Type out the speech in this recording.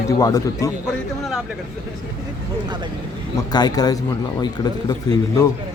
ती वाढत होती. मग काय करायचं म्हटलं, मग इकडं तिकडं फिरलो.